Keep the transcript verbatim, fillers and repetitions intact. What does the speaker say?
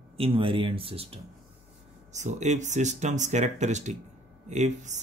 Invariant system. So if system's characteristic, if